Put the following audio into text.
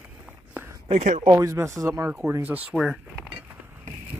That cat always messes up my recordings, I swear.